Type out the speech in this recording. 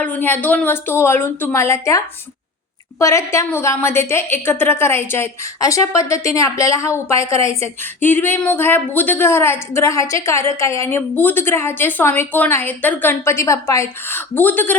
ह्या दोन वस्तू ओवाळून तुम्हाला त्या परत त्या मुगामध्ये ते एकत्र करायचे आहेत. अशा पद्धतीने आपल्याला हा उपाय करायचा आहे. हिरवे मूग ह्या बुध ग्रहाचे कारक आहे आणि बुध ग्रहाचे स्वामी कोण आहेत तर गणपती बाप्पा आहेत. बुध ग्रह.